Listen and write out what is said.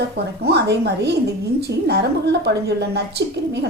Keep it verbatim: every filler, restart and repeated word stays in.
குறைக்கும். அதே மாதிரி இந்த இஞ்சி நரம்புகளில் படிஞ்சுள்ள நச்சு கிருமிகள்.